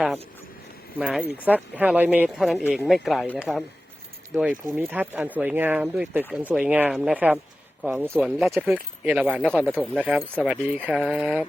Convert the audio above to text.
ครับ มาอีกสัก 500 เมตรเท่านั้นเองไม่ไกลนะครับ โดยภูมิทัศน์อันสวยงามด้วยตึกอันสวยงามนะครับ ของสวนราชพฤกษ์เอราวัณนครปฐมนะครับ สวัสดีครับ